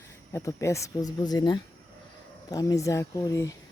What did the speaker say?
এত প্যাঁচ পুচ বুঝি না। তো আমি যা করি।